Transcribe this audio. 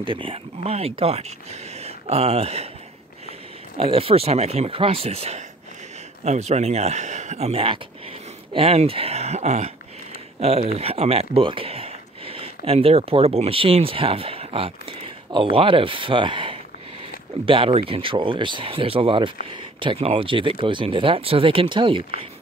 Demand. My gosh. The first time I came across this, I was running a Mac and a MacBook, and their portable machines have a lot of battery control. There's a lot of technology that goes into that, so they can tell you.